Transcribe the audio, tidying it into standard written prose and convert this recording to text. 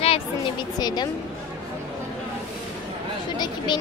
Hepsini bitirdim. Şuradaki benim.